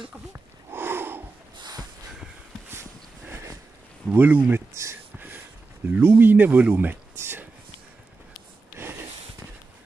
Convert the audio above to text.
Võlumets, lumine võlumets.